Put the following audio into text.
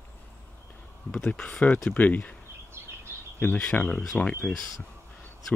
But they prefer to be in the shallows like this. So